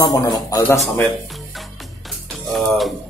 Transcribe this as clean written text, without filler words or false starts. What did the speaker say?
பண்ணணும், அதுதான் சமையல்.